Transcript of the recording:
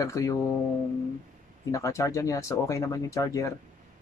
Ko yung pinaka-charger niya. So okay naman yung charger.